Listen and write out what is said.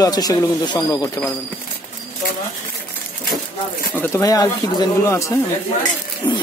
আছে সেগুলো কিন্তু সংগ্রহ করতে পারবেন। ওকে, তো ভাই আর কি ডিজাইনগুলো আছে?